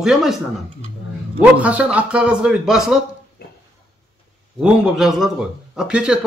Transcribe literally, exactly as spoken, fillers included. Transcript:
Оқи алмайсың ананы. Ол қашан ақ қағазға бүйтіп басылады, оң болып жазылады ғой. А печать.